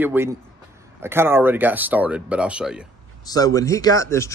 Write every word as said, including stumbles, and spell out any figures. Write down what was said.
We, I kinda already got started, but I'll show you. So when he got this